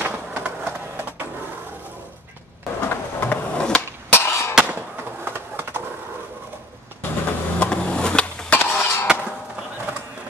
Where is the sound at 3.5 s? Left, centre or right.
Centre.